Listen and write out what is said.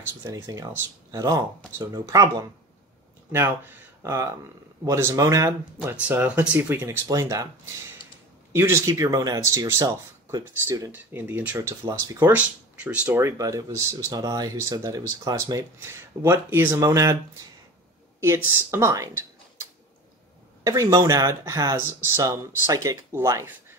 With anything else at all, so no problem. Now, what is a monad? Let's see if we can explain that. You just keep your monads to yourself, quipped the student in the Intro to Philosophy course. True story, but it was not I who said that, it was a classmate. What is a monad? It's a mind. Every monad has some psychic life.